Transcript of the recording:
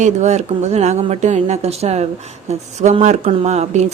இதுவாக இருக்கும்போது நாங்கள் மட்டும் என்ன கஷ்டம் சுகமாக இருக்கணுமா அப்படின்னு.